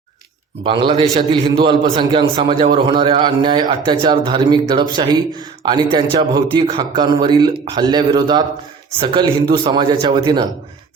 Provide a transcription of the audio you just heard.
बांगलादेशातील हिंदू अल्पसंख्याक समाजावर होणाऱ्या अन्याय, अत्याचार, धार्मिक दडपशाही आणि त्यांच्या भौतिक हक्कांवरील हल्ल्याविरोधात सकल हिंदू समाजाच्या वतीनं.